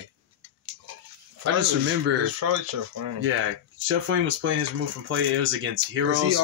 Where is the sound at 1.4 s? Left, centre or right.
Right.